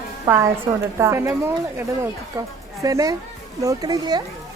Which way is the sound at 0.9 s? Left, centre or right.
Centre.